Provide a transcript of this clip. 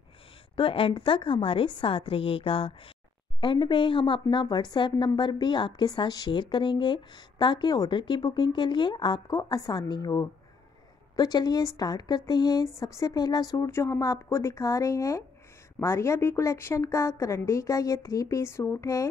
तो एंड तक हमारे साथ रहिएगा। एंड में हम अपना व्हाट्सएप नंबर भी आपके साथ शेयर करेंगे ताकि ऑर्डर की बुकिंग के लिए आपको आसानी हो। तो चलिए स्टार्ट करते हैं। सबसे पहला सूट जो हम आपको दिखा रहे हैं मारिया बी कलेक्शन का करंडी का ये 3 पीस सूट है।